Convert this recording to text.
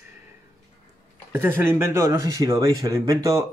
Este es el invento, no sé si lo veis, el invento.